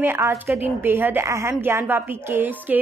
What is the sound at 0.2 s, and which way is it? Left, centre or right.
Speech, right.